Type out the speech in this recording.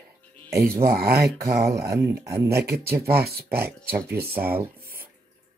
Is what I call a negative aspect of yourself.